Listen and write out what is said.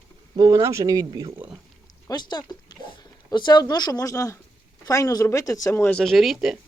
Бо вона вже не відбігувала. Ось так. Оце одно, що можна файно зробити, це може зажиріти.